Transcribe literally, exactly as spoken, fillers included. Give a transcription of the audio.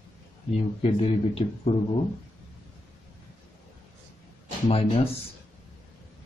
UK derivative করব minus.